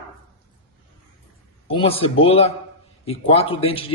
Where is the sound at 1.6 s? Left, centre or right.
Centre.